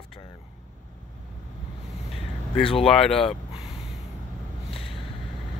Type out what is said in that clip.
Turn. These will light up.